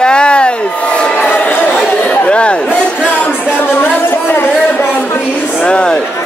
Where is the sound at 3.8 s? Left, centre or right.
Left.